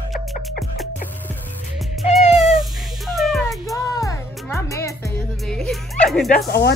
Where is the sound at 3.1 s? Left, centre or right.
Centre.